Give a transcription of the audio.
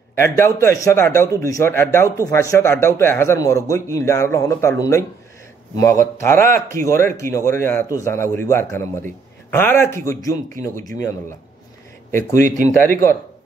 Ek dháuttu 100, ar dháuttu 200, ek dháuttu 500, ar dháuttu 1000 morok goi, íin loi añárar loi honó taalluk nái. Mogor tará ki gorér, ki nogorér, añárattú zana foribó Arkanor mazé. Añára ki goijjúm, ki nogoijjúm yíanolla. 23 taríkor.